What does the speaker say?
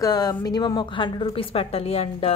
Minimum ఒక 100 rupees పెట్టాలి. And.